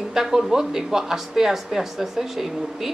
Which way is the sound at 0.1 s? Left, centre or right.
Centre.